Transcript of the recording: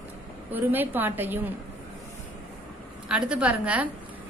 ஒருமைப்பாட்டையும். அடுத்து பாருங்க.